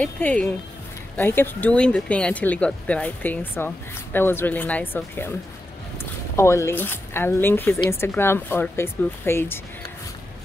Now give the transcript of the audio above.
Thing. He kept doing the thing until he got the right thing. So that was really nice of him. Ollie. I'll link his Instagram or Facebook page.